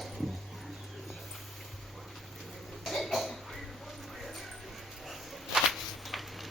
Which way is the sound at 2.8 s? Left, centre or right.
Centre.